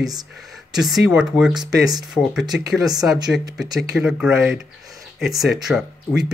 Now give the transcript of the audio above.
to see what works best for a particular subject, particular grade, etc. We've